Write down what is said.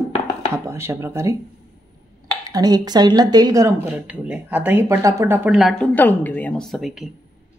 हा पहा अशा प्रकारे. आणि एक साईडला तेल गरम करत ठेवले. आता ही पटापट आपण लाटून तळून घेऊया मस्तपैकी.